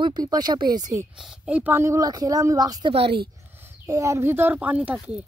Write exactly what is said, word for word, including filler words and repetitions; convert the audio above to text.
খুবই পিপাসা পেয়েছে, এই পানিগুলো খেলে আমি বাঁচতে পারি। এর ভিতর পানি থাকে।